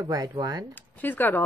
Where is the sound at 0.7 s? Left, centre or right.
Left.